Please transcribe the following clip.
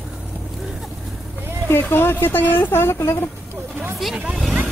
¿Qué tan grande estaba la culebra? Sí.